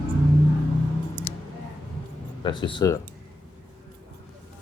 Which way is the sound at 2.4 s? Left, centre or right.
Centre.